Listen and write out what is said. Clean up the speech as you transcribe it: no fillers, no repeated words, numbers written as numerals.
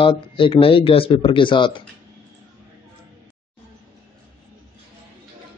एक नए gas paper के साथ।